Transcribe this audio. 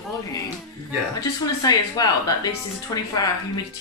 Volume. Yeah. I just want to say as well that this is a 24-hour humidity.